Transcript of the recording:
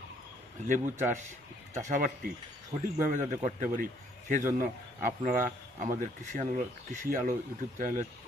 লেবু চাষাবাদটি সঠিকভাবে যাতে করতে পারি, সেজন্য আপনারা আমাদের কৃষি আলো ইউটিউব চ্যানেলের।